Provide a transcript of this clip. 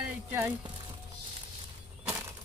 এইটাই।